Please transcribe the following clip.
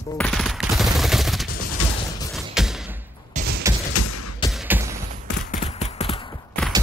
Болду.